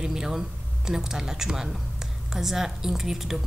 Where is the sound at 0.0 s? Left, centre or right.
Centre.